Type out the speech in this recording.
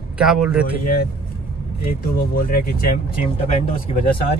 क्या बोल रहे थे? ये एक तो वो बोल रहे हैं कि चिमटा पहन दो, उसकी वजह से आ।